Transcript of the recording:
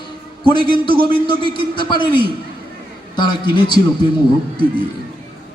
করে কিন্তু গোবিন্দকে কিনতে পারেনি, তারা কিনেছিল প্রেম ভক্তি দিয়ে।